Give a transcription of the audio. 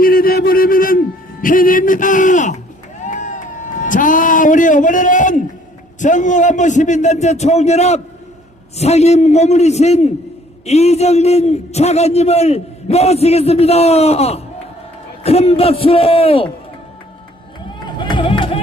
내보내면은 해냅니다. 자, 우리 이번에는 전국안보시민단체 총연합 상임고문이신 이정린 차관님을 모시겠습니다. 큰 박수로.